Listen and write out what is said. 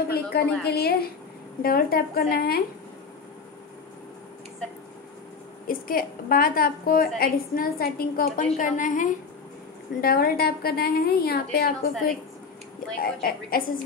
Click करने के लिए डबल टैप करना है। इसके बाद आपको एडिशनल सेटिंग को ओपन करना है, डबल टैप करना है। यहाँ पे आपको फिर